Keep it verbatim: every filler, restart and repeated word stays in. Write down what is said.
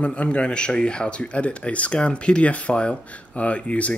I'm going to show you how to edit a scanned P D F file uh, using